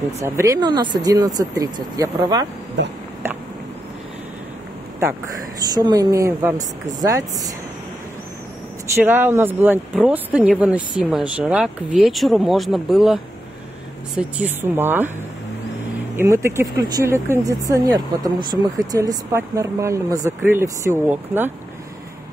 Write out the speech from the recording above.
Время у нас 11:30. Я права? Да. Да. Так, что мы имеем вам сказать? Вчера у нас была просто невыносимая жара. К вечеру можно было сойти с ума. И мы таки включили кондиционер, потому что мы хотели спать нормально. Мы закрыли все окна.